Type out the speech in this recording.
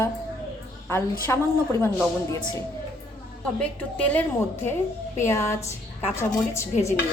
আর সামান্য পরিমাণ লবণ দিয়েছি। তবে একটু তেলের মধ্যে পেঁয়াজ, কাঁচামরিচ ভেজে নিব।